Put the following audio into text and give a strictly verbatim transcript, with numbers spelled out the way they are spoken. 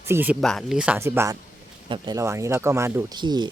สี่สิบ บาทหรือ สามสิบ บาทครับในระหว่างนี้เราก็มาดูที่